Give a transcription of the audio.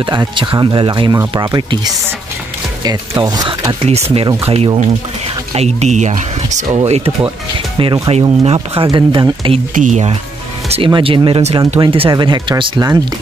At saka malalaki yung mga properties. Eto, at least meron kayong idea. So ito po, meron kayong napakagandang idea. So imagine, meron silang 27 hectares land.